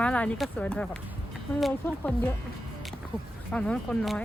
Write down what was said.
ม้าลายนี้ก็สวยแต่แบบมันเลยช่วงคนเยอะ ฝั่งโน้นคนน้อย